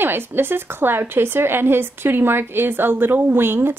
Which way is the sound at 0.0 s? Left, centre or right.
Right.